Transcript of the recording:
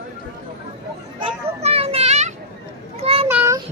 देखो कौन है, कौन है?